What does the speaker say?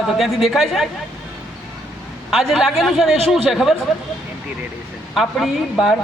તો ત્યાંથી દેખાય છે. આ જે લાગેલું છે ને એ શું છે ખબર છે? આપણી બહાર.